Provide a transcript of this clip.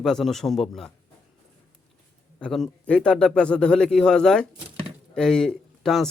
পেঁচানো সম্ভব না। এখন এই তারটা পেঁচাতে হলে কি হওয়া যায়, এই।